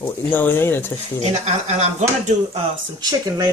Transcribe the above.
No, it ain't a tuxedo. And I'm going to do some chicken later.